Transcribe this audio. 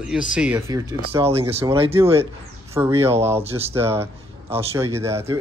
You'll see if you're installing this, and when I do it for real, I'll show you that.